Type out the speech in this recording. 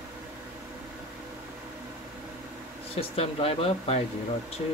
System driver 502.